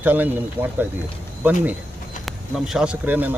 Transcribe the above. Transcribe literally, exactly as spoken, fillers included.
Challenge ನಿಮ್ಗೆ ಮಾಡ್ತಾ ಇದ್ದೀವಿ, ಬನ್ನಿ. ನಮ್ಮ ಶಾಸಕರು ಏನೇನು.